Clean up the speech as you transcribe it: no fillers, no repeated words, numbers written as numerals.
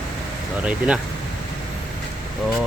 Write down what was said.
So ready na. So